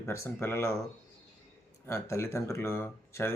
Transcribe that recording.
Percent పిల్లలు తల్లిదండ్రులు చదివి.